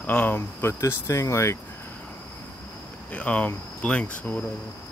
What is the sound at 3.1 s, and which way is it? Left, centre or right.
Speech, centre.